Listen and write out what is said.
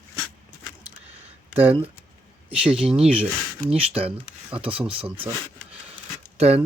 Ten siedzi niżej niż ten, a to są ssące. Ten.